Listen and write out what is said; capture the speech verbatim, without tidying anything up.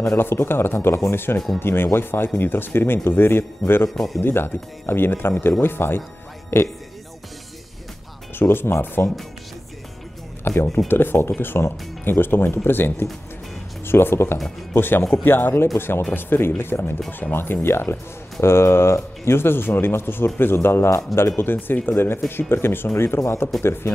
La fotocamera, tanto la connessione continua in wifi, quindi il trasferimento vero e proprio dei dati avviene tramite il wifi e sullo smartphone abbiamo tutte le foto che sono in questo momento presenti sulla fotocamera. Possiamo copiarle, possiamo trasferirle, chiaramente possiamo anche inviarle. Uh, io stesso sono rimasto sorpreso dalla, dalle potenzialità dell'N F C perché mi sono ritrovato a poter